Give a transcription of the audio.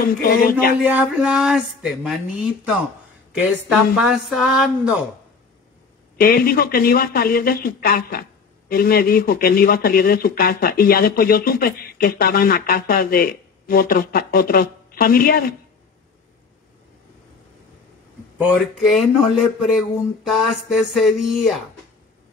¿Por qué no le hablaste, manito? ¿Qué está pasando? Él dijo que no iba a salir de su casa. Él me dijo que no iba a salir de su casa. Y ya después yo supe que estaba en la casa de otros familiares. ¿Por qué no le preguntaste ese día?